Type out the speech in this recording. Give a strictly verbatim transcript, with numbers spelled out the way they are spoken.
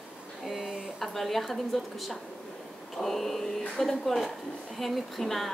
אבל יחד עם זאת קשה. כי קודם כל, הן מבחינה